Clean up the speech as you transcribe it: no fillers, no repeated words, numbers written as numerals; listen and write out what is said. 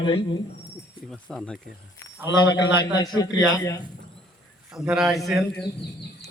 আল্লাহ লাখ লাখ শুক্রিয়া, আপনারা আইছেন।